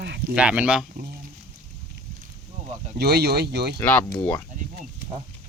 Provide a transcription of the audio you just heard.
ลาบมันบ่ แม่น ยุยยุยยุย ลาบบัว ฮะ